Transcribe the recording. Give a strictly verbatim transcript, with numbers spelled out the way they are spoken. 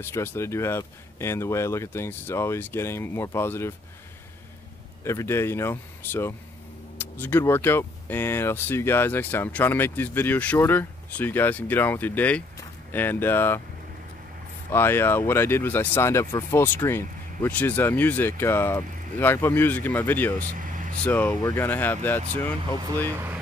Stress that I do have, and the way I look at things is always getting more positive every day, you know. So it was a good workout, and I'll see you guys next time. I'm trying to make these videos shorter so you guys can get on with your day. And uh, I uh, what I did was I signed up for Fullscreen, which is uh, music. Uh, I can put music in my videos. So we're gonna have that soon, hopefully.